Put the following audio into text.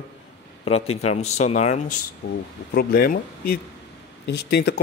Para tentarmos sanarmos o problema, e a gente tenta.